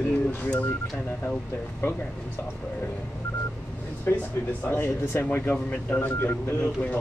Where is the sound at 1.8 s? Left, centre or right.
Left.